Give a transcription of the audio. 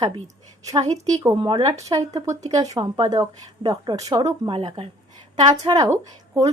শিক্ষাবিদ, সাহিত্যিক ও মলাট সাহিত্য পত্রিকার সম্পাদক ডক্টর স্বরূপ মালাকার। তাছাড়াও।